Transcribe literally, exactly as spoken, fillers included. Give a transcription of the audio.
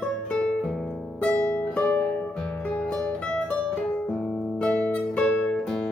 (no speech)